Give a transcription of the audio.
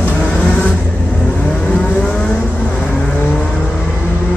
(no speech)